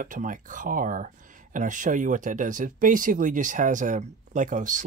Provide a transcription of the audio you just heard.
Up to my car, and I'll show you what that does. It basically just has a